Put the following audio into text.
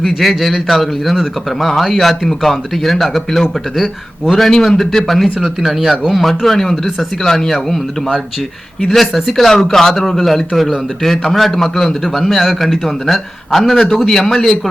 ஜெயலலிதா அவர்கள் இறந்ததுக்கு அப்புறமா அஇஅதிமுக வந்துட்டு இரண்டாக பிளவுபட்டது. ஒரு அணி வந்துட்டு பன்னீர்செல்வத்தின் அணியாகவும் மற்றொரு அணி வந்துட்டு சசிகலா அணியாகவும் வந்துட்டு மாறிடுச்சு. இதுல சசிகலாவுக்கு ஆதரவுகள் அளித்தவர்களை வந்துட்டு தமிழ்நாட்டு மக்கள் வந்துட்டு வன்மையாக கண்டித்து வந்தனர். அந்தந்த தொகுதி எம்எல்ஏ.